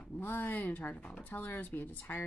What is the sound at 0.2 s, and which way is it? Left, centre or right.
Speech, left.